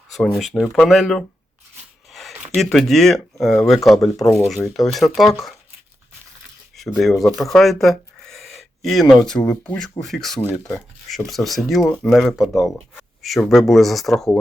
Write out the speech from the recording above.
Сонячною панеллю. І тоді ви кабель проложуєте ось отак. Сюди його запихаєте. І на оцю липучку фіксуєте, щоб це все діло не випадало. Щоб ви були застраховані.